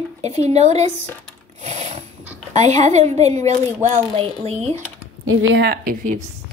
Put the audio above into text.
If you notice, I haven't been really well lately. If you've